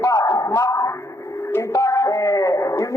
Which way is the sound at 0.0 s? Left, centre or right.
Left.